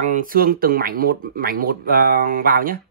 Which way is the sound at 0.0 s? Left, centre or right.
Right.